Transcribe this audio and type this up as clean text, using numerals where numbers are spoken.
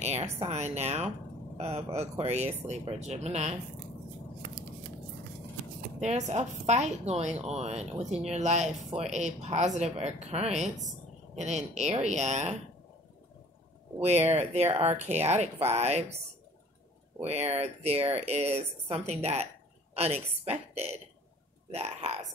Air sign now of Aquarius, Libra, Gemini. There's a fight going on within your life for a positive occurrence in an area where there are chaotic vibes, where there is something that unexpected that has